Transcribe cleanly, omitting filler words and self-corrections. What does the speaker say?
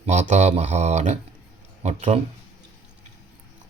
மாதாமகான மற்றும்.